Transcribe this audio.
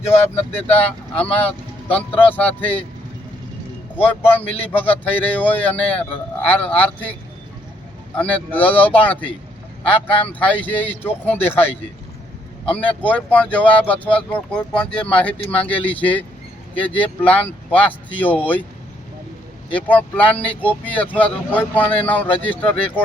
જવાબ નથી દેતા. આમાં તંત્ર સાથે કોઈ પણ મિલીભગત થઈ રહી હોય અને આર્થિક અને દબાણથી આ કામ થાય છે એ ચોખ્ખું દેખાય છે. અમને કોઈ પણ જવાબ અથવા તો કોઈ પણ જે માહિતી માંગેલી છે કે જે પ્લાન પાસ થયો હોય એ પણ પ્લાનની કોપી અથવા તો કોઈ પણ એનો રજિસ્ટર રેકોર્ડ.